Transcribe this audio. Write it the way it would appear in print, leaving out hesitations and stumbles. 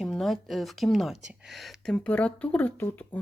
в кімнаті. Температура тут у